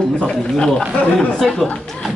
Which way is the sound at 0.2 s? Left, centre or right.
Left.